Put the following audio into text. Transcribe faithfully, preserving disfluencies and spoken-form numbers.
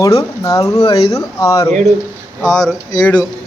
మూడు, నాలుగు, ఐదు, ఆరు, ఏడు. ఆరు, ఏడు.